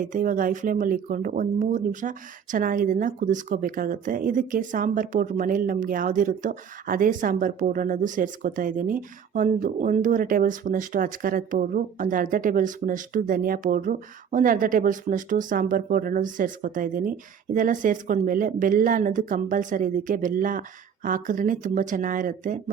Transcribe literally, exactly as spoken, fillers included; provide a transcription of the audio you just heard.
ಇವಾಗ ಹೈ ಫ್ಲೇಮಲ್ಲಿ ಇಟ್ಕೊಂಡು ಒಂದು ಮೂರು ನಿಮಿಷ ಚೆನ್ನಾಗಿ ಇದನ್ನು ಕುದಿಸ್ಕೋಬೇಕಾಗತ್ತೆ. ಇದಕ್ಕೆ ಸಾಂಬಾರು ಪೌಡ್ರ್ ಮನೇಲಿ ನಮ್ಗೆ ಯಾವುದಿರುತ್ತೋ ಅದೇ ಸಾಂಬಾರು ಪೌಡ್ರ್ ಅನ್ನೋದು ಸೇರಿಸ್ಕೊತಾ ಇದ್ದೀನಿ. ಒಂದು ಒಂದೂವರೆ ಟೇಬಲ್ ಸ್ಪೂನಷ್ಟು ಅಚ್ಕಾರದ ಪೌಡ್ರು, ಒಂದು ಅರ್ಧ ಟೇಬಲ್ ಸ್ಪೂನಷ್ಟು ಧನಿಯಾ ಪೌಡ್ರು, ಒಂದು ಅರ್ಧ ಟೇಬಲ್ ಸ್ಪೂನಷ್ಟು ಸಾಂಬಾರು ಪೌಡ್ರ್ ಅನ್ನೋದು ಸೇರಿಸ್ಕೊತಾ ಇದ್ದೀನಿ. ಇದೆಲ್ಲ ಸೇರಿಸ್ಕೊಂಡ್ಮೇಲೆ ಬೆಲ್ಲ ಅನ್ನೋದು ಕಂಪಲ್ಸರಿ. ಇದಕ್ಕೆ ಬೆಲ್ಲ ಹಾಕಿದ್ರೇ ತುಂಬ ಚೆನ್ನಾಗಿರುತ್ತೆ.